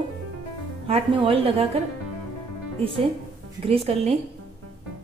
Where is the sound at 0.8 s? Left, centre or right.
Right.